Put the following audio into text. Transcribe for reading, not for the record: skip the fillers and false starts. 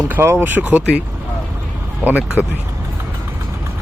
খাওয়া অবশ্য ক্ষতি, অনেক ক্ষতি।